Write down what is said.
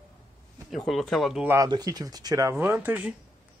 Eu coloquei ela do lado aqui, tive que tirar a Vantage.